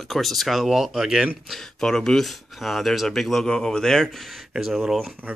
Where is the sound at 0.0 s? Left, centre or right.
Centre.